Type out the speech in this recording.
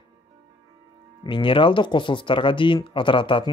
Минералды қосылыстарға дейін ыдырататын.